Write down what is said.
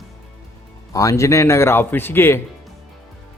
ಆಂಜನೇಯ ನಗರ ಆಫೀಸ್ಗೆ.